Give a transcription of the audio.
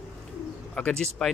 अगर जिस भाई।